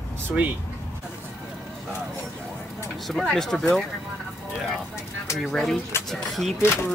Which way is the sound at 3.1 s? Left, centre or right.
Centre.